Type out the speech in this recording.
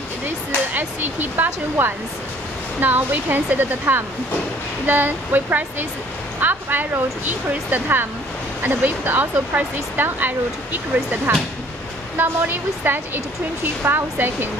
This SCT button once. Now we can set the time. Then we press this up arrow to increase the time, and we could also press this down arrow to decrease the time. Normally we set it 25 seconds.